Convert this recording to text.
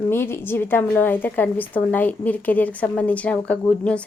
మీ జీవితంలో అయితే కనిపిస్తూ ఉన్నాయి. మీరు కెరియర్కి సంబంధించిన ఒక గుడ్ న్యూస్.